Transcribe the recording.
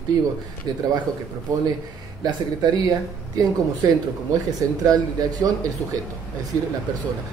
De trabajo que propone la Secretaría tienen como centro, como eje central de acción, el sujeto, es decir, la persona.